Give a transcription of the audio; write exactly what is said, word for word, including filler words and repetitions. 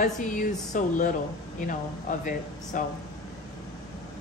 You use so little, you know, of it. So.